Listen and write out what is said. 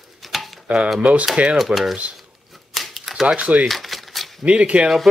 Most can openers. So I actually need a can opener.